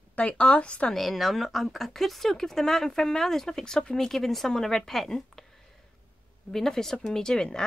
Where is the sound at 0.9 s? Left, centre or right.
Centre.